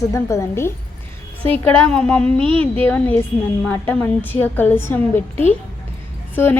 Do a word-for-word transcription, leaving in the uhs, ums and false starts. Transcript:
చూద్దాం పదండి. సో ఇక్కడ మా మమ్మీ దేవుని చేసింది అనమాట, మంచిగా కలశం పెట్టి. సో.